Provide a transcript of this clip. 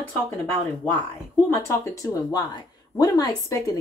Talking about and why? Who am I talking to and why? What am I expecting to